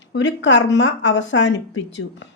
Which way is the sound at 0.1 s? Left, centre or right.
Left.